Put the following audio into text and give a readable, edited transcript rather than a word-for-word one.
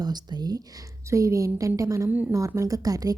వస్తాయి. సో ఇవి ఏంటంటే మనం నార్మల్గా కర్రీ.